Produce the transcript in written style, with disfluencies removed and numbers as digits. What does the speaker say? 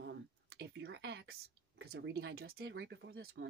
If your ex, because the reading I just did right before this one,